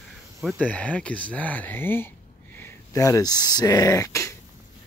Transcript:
What the heck is that, hey? That is sick.